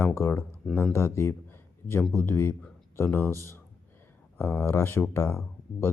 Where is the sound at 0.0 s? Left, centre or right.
Left.